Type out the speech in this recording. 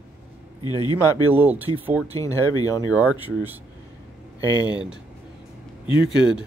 You know, you might be a little T14 heavy on your archers, and you could